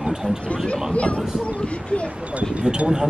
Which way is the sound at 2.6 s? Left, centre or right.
Right.